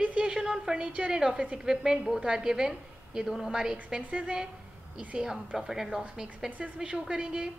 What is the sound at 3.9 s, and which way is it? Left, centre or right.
A woman's voice, right.